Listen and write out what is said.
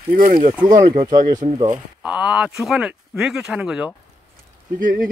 이거는 이제 주간을 교체하겠습니다. 아, 주간을 왜 교체하는 거죠? 이게.